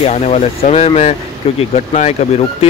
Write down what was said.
आने वाले समय में, क्योंकि घटनाएं कभी रुकती।